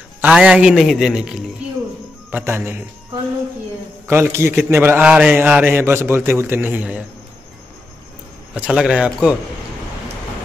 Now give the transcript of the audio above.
आया ही नहीं देने के लिए। क्यों? पता नहीं। कॉल नहीं किए? कल किए कितने बार, आ रहे हैं आ रहे हैं, बस बोलते बोलते नहीं आया। अच्छा लग रहा है आपको?